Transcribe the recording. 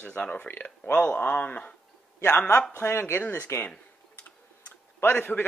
It's not over yet. Well, yeah, I'm not planning on getting this game. But if you